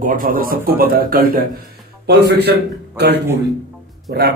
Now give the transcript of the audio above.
Godfather सबको पता है, कल्ट है। Pulp Fiction cult movie. Rap.